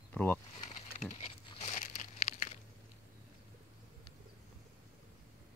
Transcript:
ปลวก